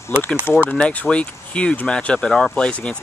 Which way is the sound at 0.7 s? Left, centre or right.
Centre.